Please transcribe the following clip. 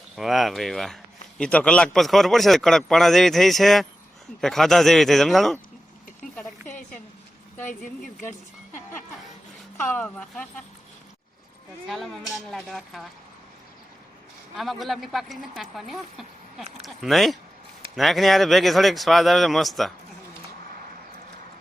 વાહ ભાઈ વાહ, એ તો કલાક પછી ખબર પડશે કડક પાણા જેવી થઈ છે કે ખાધા જેવી થઈ, સમજાણું? કડક થઈ છે ને તો એ જિંદગી જ ઘટશે ખાવામાં. તો ચાલો મમરાના લાડવા ખાવા. આમાં ગુલાબની પાકડી નથી નાખવાની હો. નહીં નાખની યારે ભેગી થોડીક સ્વાદ આવે છે મસ્ત.